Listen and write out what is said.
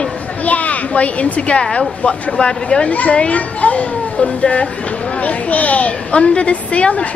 Yeah. Waiting to go. Where do we go in the train? Under the sea. Under the sea on the